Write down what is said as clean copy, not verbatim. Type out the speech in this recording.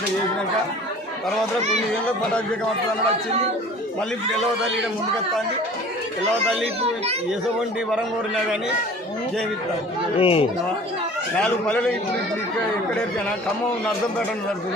చేసినాక తర్వాత కొన్ని ఏళ్ళు పటాభిషేకం వస్తుంది అన్నాడు, వచ్చింది. మళ్ళీ ఇప్పుడు ఎల్లవ తల్లి ఈడ ముందుకొస్తుంది. ఎల్లవ తల్లి ఇప్పుడు ఎటువంటి వరం కోరినా కానీ జయమిస్తారు. నాలుగు పల్లెలు ఇప్పుడు ఇక్కడ ఎక్కడ ఎరికైనా ఖమ్మం నర్సంపేట.